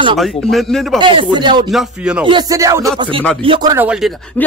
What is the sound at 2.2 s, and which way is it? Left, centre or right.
Speech, centre.